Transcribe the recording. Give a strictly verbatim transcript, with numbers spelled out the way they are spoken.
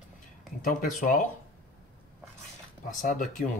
Então, pessoal, passado aqui uns